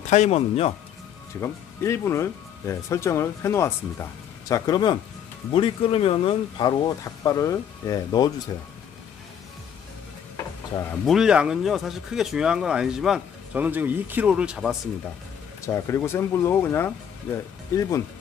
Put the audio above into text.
타이머는요, 지금 1분을 설정을 해 놓았습니다. 자, 그러면 물이 끓으면은 바로 닭발을 넣어주세요. 자, 물 양은요 사실 크게 중요한 건 아니지만 저는 지금 2kg를 잡았습니다. 자, 그리고 센 불로 그냥 1분.